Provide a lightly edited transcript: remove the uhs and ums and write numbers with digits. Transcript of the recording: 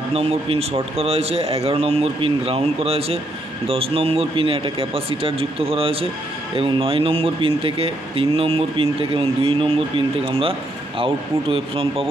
নম্বর pin short করা হয়েছে, 11 নম্বর pin ground করা হয়েছে, 10 নম্বর পিনে একটা ক্যাপাসিটার যুক্ত করা হয়েছে এবং 9 নম্বর পিন থেকে, 3 নম্বর পিন থেকে এবং 2 নম্বর পিন থেকে আমরা আউটপুট ওয়েভফর্ম পাবো।